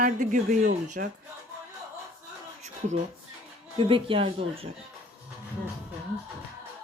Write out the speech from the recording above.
Yerde göbeği olacak. Çukuru. Göbek yerde olacak. Tersten.